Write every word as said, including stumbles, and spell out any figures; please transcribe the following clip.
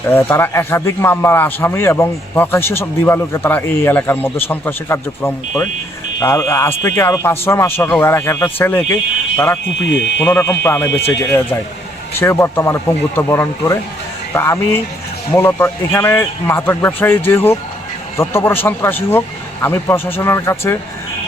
তারা একাধিক মামলার আসামি এবং প্রকাশ্যে দিবালোকে তারা এই এলাকার মধ্যে সন্ত্রাসী কার্যক্রম করে। আর আজ থেকে আরও পাঁচ ছয় মাস সকাল এলাকার একটা ছেলেকে তারা কুপিয়ে কোনো রকম প্রাণে বেঁচে যায়, সে বর্তমানে পঙ্গুত্ব বরণ করে। তা আমি মূলত এখানে মাদক ব্যবসায়ী যে হোক, যত বড় সন্ত্রাসী হোক, আমি প্রশাসনের কাছে।